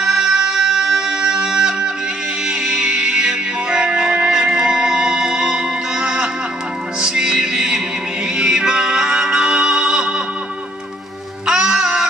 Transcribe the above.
E poi a notte fonda si riunivano a